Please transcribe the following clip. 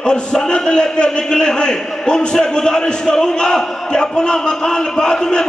और सनद लेकर निकले हैं, उनसे गुजारिश करूंगा कि अपना मकान बाद में।